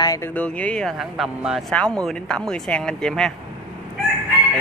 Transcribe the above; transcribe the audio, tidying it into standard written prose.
Tương đương với khoảng tầm 60 đến 80 cm anh chị em ha.